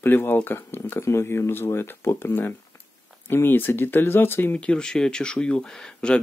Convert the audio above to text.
Плевалка, как многие ее называют, попперная. Имеется детализация, имитирующая чешую.